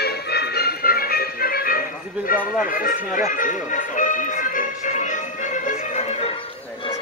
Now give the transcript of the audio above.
Zibilqablar var, snariyaddır.